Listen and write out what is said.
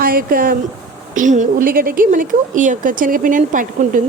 ఆ యొక్క ఉల్లిగడ్డకి మనకు ఈ యొక్క శనగపిండిని పట్టుకుంటుంది.